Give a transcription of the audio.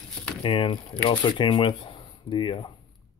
And it also came with the